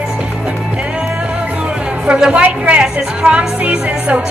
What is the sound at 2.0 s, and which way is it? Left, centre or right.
A woman's voice, centre.